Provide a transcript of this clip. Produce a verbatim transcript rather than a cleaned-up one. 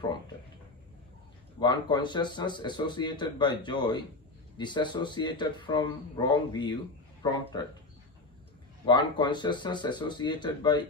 Prompted. One consciousness associated by joy, disassociated from wrong view, prompted. One consciousness associated by